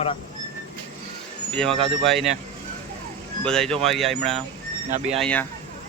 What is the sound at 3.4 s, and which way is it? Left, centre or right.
Speech, centre.